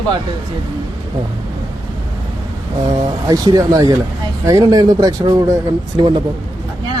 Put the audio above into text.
പാട്ട് ചെയ്തിട്ടുണ്ട്. ഐശ്വര്യ നായികയല്ലേ? എങ്ങനെയുണ്ടായിരുന്നു പ്രേക്ഷകരുടെ കൂടെ സിനിമ കണ്ടപ്പോൾ? ഞാൻ.